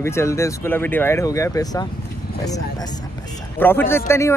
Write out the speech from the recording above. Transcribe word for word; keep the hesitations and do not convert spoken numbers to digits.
अभी चलते हैं स्कूल, अभी डिवाइड हो गया पैसा पैसा पैसा पैसा। प्रॉफिट तो इतना नहीं हुआ।